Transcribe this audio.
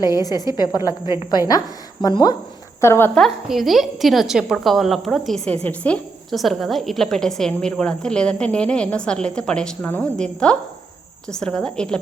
వేసేసి పేపర్లకు బ్రెడ్ పైన మనము తర్వాత ఇది తినొచ్చు, ఎప్పుడు కావాలప్పుడు తీసేసేసి. చూసారు కదా, ఇట్లా పెట్టేసేయండి మీరు కూడా అంతే. లేదంటే నేనే ఎన్నోసార్లు అయితే పడేసినాను దీంతో. చూసారు కదా, ఇట్లా.